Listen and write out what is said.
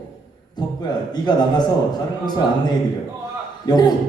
덕구야, 네가 나가서 다른 곳으로 안내해드려. 여보,